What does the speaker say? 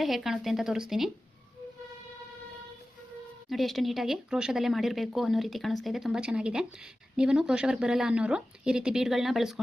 ಹೇಗೆ ಕಾಣುತ್ತೆ ಅಂತ ತೋರಿಸ್ತೀನಿ. ನೋಡಿ, ಎಷ್ಟು ನೀಟಾಗಿ ಕ್ರೋಶದಲ್ಲೇ ಮಾಡಿರಬೇಕು ಅನ್ನೋ ರೀತಿ ಕಾಣಿಸ್ತಾ ಇದೆ. ತುಂಬ ಚೆನ್ನಾಗಿದೆ. ನೀವು ಕ್ರೋಶ ವರ್ಕ್ ಬರಲ್ಲ ಅನ್ನೋರು ಈ ರೀತಿ ಬೀಡ್ಗಳನ್ನ ಬಳಸ್ಕೊಂಡು.